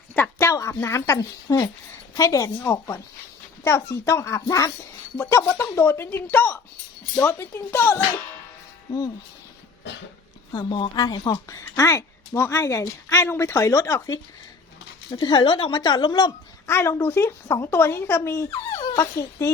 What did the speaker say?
จับเจ้าอาบน้ำกัน ให้แดดมันออกก่อน เจ้าสิต้องอาบน้ำ เจ้าบ่ต้องโดดเป็นจิงโจ้ โดดเป็นจิงโจ้เลย มองอ้าย มองอ้าย มองอ้ายใหญ่ อ้ายลองไปถอยรถออกสิ ไปถอยรถออกมาจอดร่มๆ อ้ายลองดูสิ สองตัวนี้จะมีปฏิ